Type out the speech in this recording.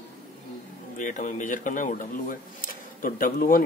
Wait हमें major करना है वो W है। तो W1।